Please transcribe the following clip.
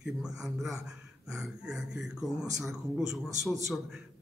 Che sarà concluso con assoluzione.